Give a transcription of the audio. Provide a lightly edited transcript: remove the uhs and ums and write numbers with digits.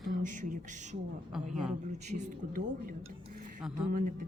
Тому що якщо я роблю чистку догляд, то в мене